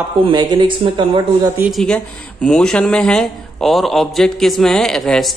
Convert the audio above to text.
आपको मैकेनिक्स में कन्वर्ट हो जाती है, ठीक है। मोशन में है और ऑब्जेक्ट किस में है, रेस्ट।